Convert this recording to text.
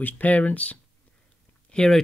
Parents. Hero.